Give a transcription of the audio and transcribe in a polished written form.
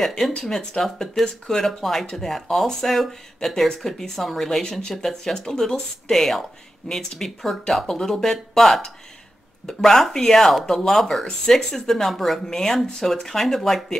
At intimate stuff, but this could apply to that also, that there could be some relationship that's just a little stale. It needs to be perked up a little bit. But Raphael, the lover, 6 is the number of man, so it's kind of like the